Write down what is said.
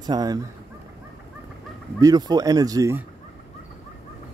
Time. Beautiful energy.